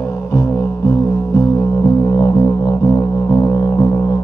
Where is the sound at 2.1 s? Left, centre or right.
Left.